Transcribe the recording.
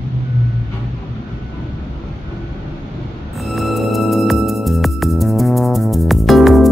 (no speech)